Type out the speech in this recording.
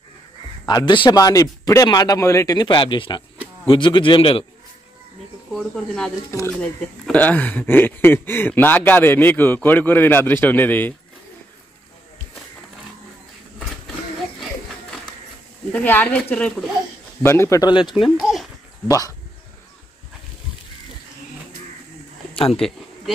అదృశ్యమాన్ని ఇప్పుడే మాట మొదలెట్టింది, పోయి ఆఫ్ చేసిన. గుజ్జు గుజ్జు ఏం లేదు. నీకు కోడి కూర తినే అదృష్టం ఉంది అయితే. నాకు కాదే, నీకు కోడి కూర తినే అదృష్టం ఉండేది. ఇంతకు ఆడ తెచ్చిర్రు ఇప్పుడు? బండికి పెట్రోల్ తెచ్చుకున్నాం బా, అంతే.